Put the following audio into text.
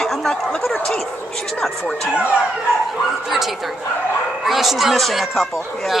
I'm not, look at her teeth. She's not 14. Your teeth are. She's missing a couple. Yeah.